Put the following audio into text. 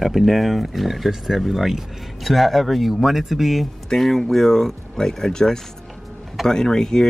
Up and down, and it adjusts to however you want it to be. Steering wheel, like adjust button right here.